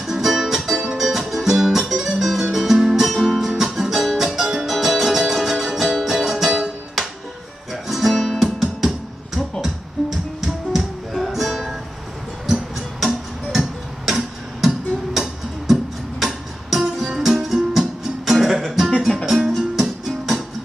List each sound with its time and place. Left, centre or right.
0.0 s music: centre
12.4 s music: centre